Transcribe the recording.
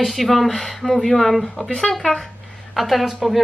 Jeśli Wam mówiłam o piosenkach, a teraz powiem.